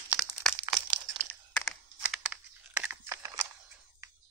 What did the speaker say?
(no speech)